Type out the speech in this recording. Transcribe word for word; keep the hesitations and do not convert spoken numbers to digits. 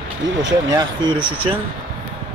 И o'sha мягко yurish uchun.